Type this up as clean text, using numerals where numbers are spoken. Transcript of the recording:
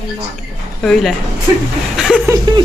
Öyle.